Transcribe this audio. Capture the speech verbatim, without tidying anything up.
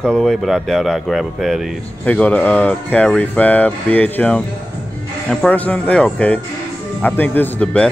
Colorway, but I doubt I grab a pair of these. Here go the uh, Kyrie five B H M. In person, they okay. I think this is the best.